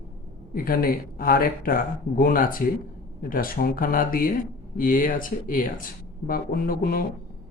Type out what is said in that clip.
এখানে আর একটা গুণ আছে, এটা সংখ্যা না দিয়ে এ আছে, এ আছে বা অন্য কোনো।